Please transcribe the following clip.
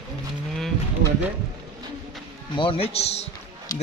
Over there, more niches.